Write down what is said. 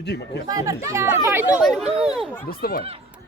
Давай, ну, ну! Доставай.